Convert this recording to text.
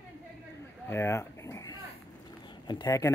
Yeah. Antagonizing.